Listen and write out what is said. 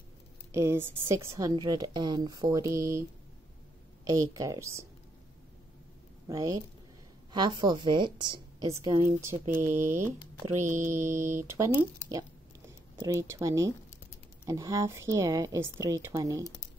is 640 acres, right? Half of it is going to be 320. Yep, 320. And half here is 320.